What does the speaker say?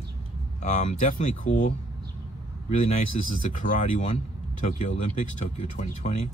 Definitely cool. Really nice. This is the karate one, Tokyo Olympics, Tokyo 2020.